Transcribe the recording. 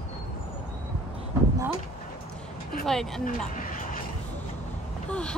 No? He's like, no.